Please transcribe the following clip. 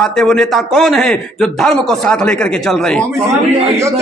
आते। वो नेता कौन है जो धर्म को साथ लेकर के चल रहे हैं?